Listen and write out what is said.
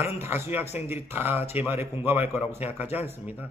많은 다수의 학생들이 다 제 말에 공감할 거라고 생각하지 않습니다.